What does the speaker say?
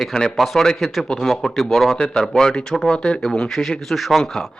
এখানে পাসওয়ার্ডের ক্ষেত্রে প্রথম অক্ষরটি বড় হাতের, তারপরটি ছোট হাতের এবং শেষে কিছু সংখ্যা।